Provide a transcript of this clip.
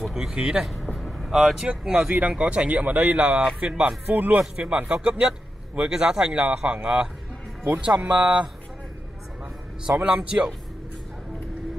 Của túi khí này. Chiếc mà Duy đang có trải nghiệm ở đây là phiên bản full luôn, phiên bản cao cấp nhất với cái giá thành là khoảng 465 triệu.